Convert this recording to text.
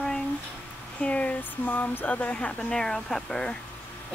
Here's Mom's other habanero pepper.